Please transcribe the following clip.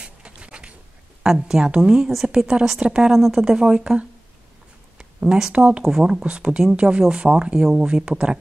А дядо ми? Запита разтрепераната девойка. Вместо отговор господин дьо Вилфор я улови под ръка.